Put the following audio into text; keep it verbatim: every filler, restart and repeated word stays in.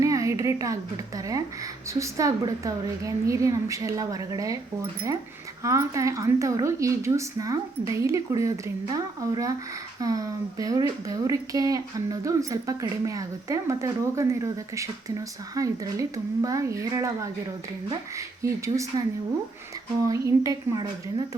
Hydrate ಆಗಿಬಿಡ್ತಾರೆ, ಸುಸ್ತಾಗ್ಬಿಡುತ್ತೆ ಅವರಿಗೆ ನೀರಿನ ಅಂಶ ಎಲ್ಲ ಹೊರಗಡೆ ಹೋದರೆ. ಆ ಟೈ ಅಂಥವರು ಈ ಜ್ಯೂಸನ್ನ ಡೈಲಿ ಕುಡಿಯೋದ್ರಿಂದ ಅವರ ಬೆವರು ಬೆವರಿಕೆ ಅನ್ನೋದು ಒಂದು ಸ್ವಲ್ಪ ಕಡಿಮೆ ಆಗುತ್ತೆ. ಮತ್ತು ರೋಗ ನಿರೋಧಕ ಶಕ್ತಿಯೂ ಸಹ ಇದರಲ್ಲಿ ತುಂಬ ಹೇರಳವಾಗಿರೋದ್ರಿಂದ ಈ ಜ್ಯೂಸನ್ನ ನೀವು ಇಂಟೇಕ್ ಮಾಡೋದ್ರಿಂದ.